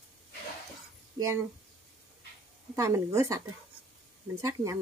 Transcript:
Gan tay mình rửa sạch rồi, mình sắc nhà.